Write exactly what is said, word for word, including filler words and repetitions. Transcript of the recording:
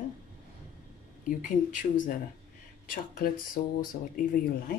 You can choose a chocolate sauce or whatever you like.